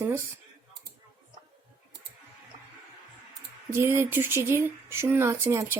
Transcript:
Dili de Türkçe değil. Şunun altını yapacaksınız.